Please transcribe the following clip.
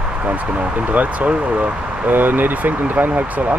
Ganz genau. In 3 Zoll oder? Ne, die fängt in 3,5 Zoll an.